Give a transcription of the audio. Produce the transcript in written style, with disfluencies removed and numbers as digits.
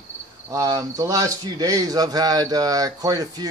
The last few days I've had quite a few